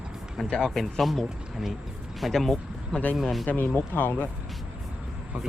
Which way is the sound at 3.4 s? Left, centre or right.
Left.